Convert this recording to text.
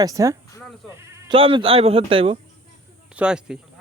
আসছে। হ্যাঁ, চ, আমি আইবো, সত্যি আইবো, চ আসছি।